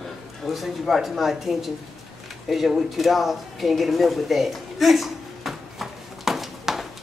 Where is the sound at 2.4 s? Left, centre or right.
Centre.